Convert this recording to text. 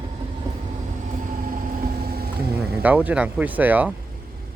나오진 않고 있어요.